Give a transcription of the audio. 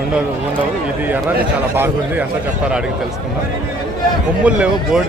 ఉండవు. ఇది ఎర్రది చాలా బాగుంది. ఎంత చెప్తారో అడిగి తెలుసుకుందాం. కొమ్ములు లేవు, బోర్డు.